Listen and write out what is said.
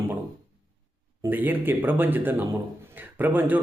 நம்பணும். இந்த இயற்கை பிரபஞ்சத்தை நம்பணும். பிரபஞ்சம்.